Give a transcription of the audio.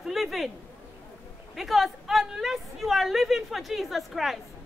Living. Because unless you are living for Jesus Christ,